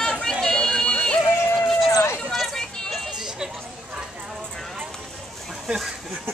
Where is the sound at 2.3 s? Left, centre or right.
Centre.